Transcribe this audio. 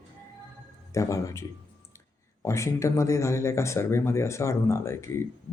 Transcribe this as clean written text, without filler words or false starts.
त्या भागाची. वॉशिंग्टनमध्ये झालेल्या एका सर्वेमध्ये असं आढळून आलं आहे की.